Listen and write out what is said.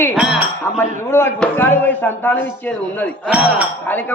మరి చూడు, ఆ గుడికాడు పోయి సంతానం ఇచ్చేది ఉన్నది. కాళిక.